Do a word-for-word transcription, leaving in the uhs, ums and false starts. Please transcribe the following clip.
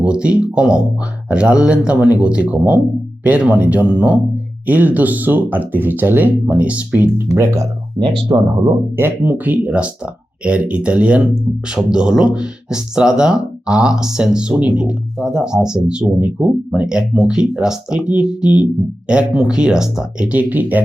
গতি কমাও। Rallenta মানে গতি কমাও, per মানে জন্য, il dosso artificiale মানে speed breaker. Next one হলো একমুখী রাস্তা। এর ইতালিয়ান শব্দ হলো strada a senso unico। Strada a senso unico মানে একমুখী রাস্তা। এটি একটি একমুখী রাস্তা। এটি একটি।